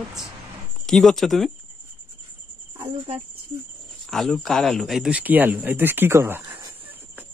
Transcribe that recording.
কি করছো তুমি? আলু কাটছি। আলু কার আলু? এই দুষ কি আলু? এই দুষ কি করবা?